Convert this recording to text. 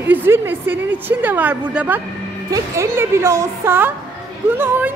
Üzülme, senin için de var burada bak. Tek elle bile olsa bunu.